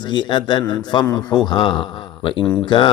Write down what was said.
സയ്യിഅതൻ ഫംഹുഹാ വഇൻ.